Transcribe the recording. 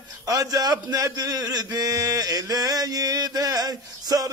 Acap nedir dileği de sor.